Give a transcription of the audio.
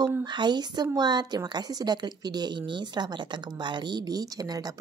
Hai semua, terima kasih sudah klik video ini. Selamat datang kembali di channel Dapur.